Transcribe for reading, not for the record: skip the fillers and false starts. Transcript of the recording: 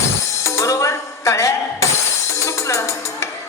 बरोबर? तळ्यात चुकलं.